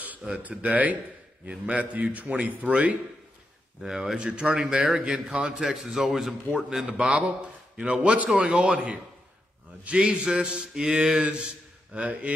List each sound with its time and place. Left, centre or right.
0.4 s a man's voice: right
3.8 s mantra: centre
4.2 s a man's voice: centre
4.6 s mantra: centre
5.3 s a man's voice: right
5.6 s mantra: centre
7.1 s a man's voice: right
8.4 s mantra: centre
10.0 s mantra: right
11.9 s a man's voice: right